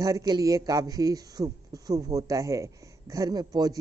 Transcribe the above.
घर के लिए काफ़ी शुभ होता है। घर में।